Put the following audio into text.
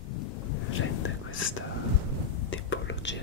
Rende questa tipologia.